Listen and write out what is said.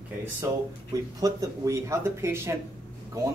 Okay, so we have the patient go on.